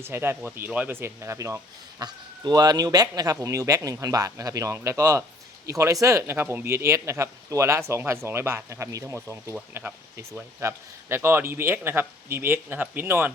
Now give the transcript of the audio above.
ใช้ได้ปกติ 100%นะครับพี่น้องอ่ะตัว New Back นะครับผม New Back 1,000 บาทนะครับพี่น้องแล้วก็ Equalizer นะครับผม BSS นะครับตัวละ 2,200 บาทนะครับมีทั้งหมด 2 ตัวนะครับสวยๆครับแล้วก็ DBX นะครับ DBX นะครับปิ้นนอน